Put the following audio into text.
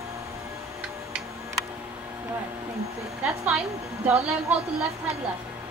Right, that's fine. Don't let him hold the left hand left.